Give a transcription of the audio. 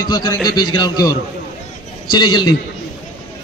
करेंगे बीच ग्राउंड की ओर। चलिए जल्दी।